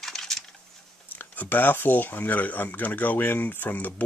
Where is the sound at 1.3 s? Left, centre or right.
Left.